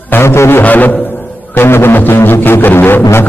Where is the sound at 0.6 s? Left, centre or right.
Left.